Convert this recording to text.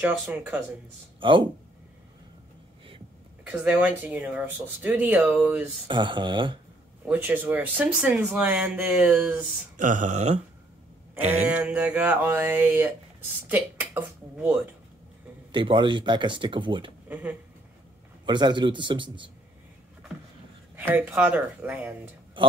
Some cousins. Oh. Because they went to Universal Studios. Uh-huh. Which is where Simpsons Land is. Uh-huh. And I got a stick of wood. They brought us back a stick of wood. Mm-hmm. What does that have to do with The Simpsons? Harry Potter Land.